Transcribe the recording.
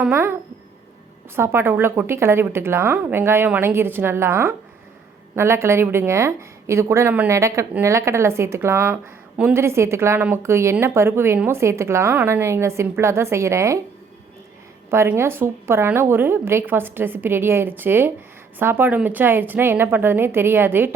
நம்ம சாப்பாட்டை உள்ளே கொட்டி கிளறி விட்டுக்கலாம். வெங்காயம் வணங்கிருச்சு, நல்லா நல்லா கிளறி விடுங்க. இது கூட நம்ம நிலக்கடலை சேர்த்துக்கலாம், முந்திரி சேர்த்துக்கலாம், நமக்கு என்ன பருப்பு வேணுமோ சேர்த்துக்கலாம். ஆனால் நான் சிம்பிளாக தான் செய்கிறேன். பாருங்கள், சூப்பரான ஒரு breakfast recipe ready ஆயிடுச்சு. சாப்பாடு மிச்சம் ஆயிடுச்சுன்னா என்ன பண்ணுறதுனே தெரியாது.